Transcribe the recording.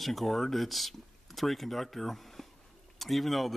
Cord, it's 3 conductor. Even though